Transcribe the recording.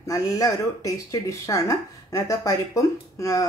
നല്ല ഒരു ടേസ്റ്റി ഡിഷാണ്. അതിനകത്ത് പരിപ്പും